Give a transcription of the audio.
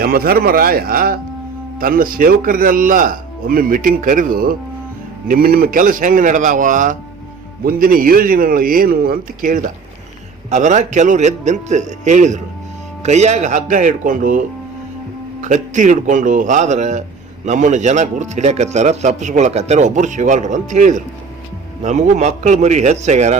ಯಮಧರ್ಮರಾಯ ತನ್ನ ಸೇವಕರನ್ನೆಲ್ಲ ಒಮ್ಮೆ ಮೀಟಿಂಗ್ ಕರೆದು, ನಿಮ್ಮ ನಿಮ್ಮ ಕೆಲಸ ಹೆಂಗೆ ನಡೆದಾವ, ಮುಂದಿನ ಯೋಜನೆಗಳು ಏನು ಅಂತ ಕೇಳಿದ. ಅದರ ಕೆಲವರು ಎದ್ದು ನಿಂತು ಹೇಳಿದರು, ಕೈಯಾಗ ಹಗ್ಗ ಹಿಡ್ಕೊಂಡು ಕತ್ತಿ ಹಿಡ್ಕೊಂಡು ಆದ್ರೆ ನಮ್ಮನ್ನು ಜನ ಗುರ್ತು ಹಿಡಿಯಕತ್ತಾರ, ತಪ್ಪಿಸ್ಕೊಳಕತ್ತಾರ, ಒಬ್ಬರು ಸಿಗೋಲ್ರು ಅಂತ ಹೇಳಿದರು. ನಮಗೂ ಮಕ್ಕಳು ಮರಿ ಹೆಚ್ಚಾಗ್ಯಾರ.